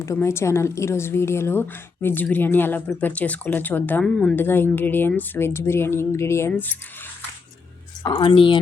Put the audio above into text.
To my channel. ఈరోజు వీడియోలో veg biryani ఎలా ప్రిపేర్ చేసుకోవాలో చూద్దాం. ముందుగా ingredients, veg biryani ingredients: onion.